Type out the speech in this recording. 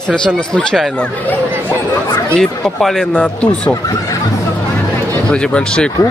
Совершенно случайно. И попали на тусу. Вот эти большие.